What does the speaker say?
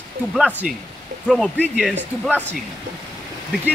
to blessing. From obedience to blessing. Begin.